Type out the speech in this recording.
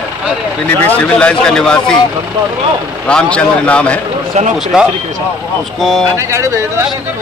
Pilibhit civil lines का निवासी रामचंद्र नाम है उसका, उसको।